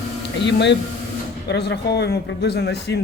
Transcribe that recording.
І ми розраховуємо приблизно на 7.